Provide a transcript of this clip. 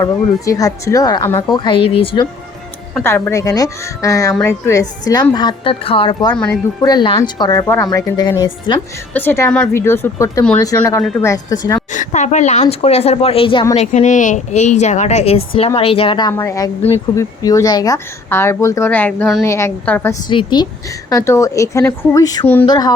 বরবাবু লুচি খাচ্ছিলো আর আমাকেও খাইয়ে দিয়েছিল। তারপরে এখানে আমরা একটু এসেছিলাম ভাত টাত খাওয়ার পর, মানে দুপুরে লাঞ্চ করার পর আমরা কিন্তু এখানে এসেছিলাম। তো সেটা আমার ভিডিও শ্যুট করতে মনে ছিল না, কারণ একটু ব্যস্ত ছিলাম। তারপর লাঞ্চ করে আসার পর এই যে আমরা এখানে এই জায়গাটা এসেছিলাম, আর এই জায়গাটা আমার একদমই খুবই প্রিয় জায়গা, আর বলতে পারো এক ধরনের একতরফা স্মৃতি। তো এখানে খুবই সুন্দর হাওয়া।